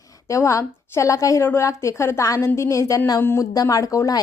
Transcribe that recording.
तेव्हा शलाकाही रडू लागते. खरं तर आनंदीने त्यांना मुद्दाम अडकवला आहे.